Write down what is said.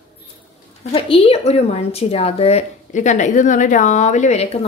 അപ്പൊ ഈ ഒരു മൺചിരാത് ഇത് കണ്ട, ഇതെന്ന് പറഞ്ഞാൽ രാവിലെ വരെയൊക്കെ.